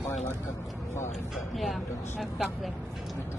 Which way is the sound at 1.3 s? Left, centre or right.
Centre.